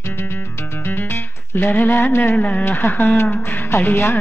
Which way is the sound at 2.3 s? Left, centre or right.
Left.